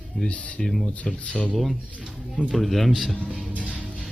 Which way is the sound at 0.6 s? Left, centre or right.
Centre.